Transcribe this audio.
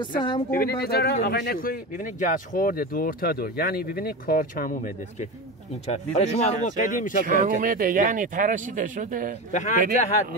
هم ببینید اینجا آقای نکویی، ببینید گچ خورده دور تا دور، یعنی ببینید کار کم اومده که این کار. حالا شما میگون قدیم می‌شه کم اومده، یعنی تراشیده شده. به هر جهت.